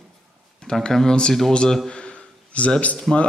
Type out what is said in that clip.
Dann können wir uns die Dose selbst mal